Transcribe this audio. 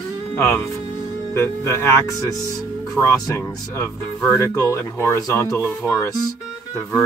Of the axis crossings of the vertical and horizontal of Horus, the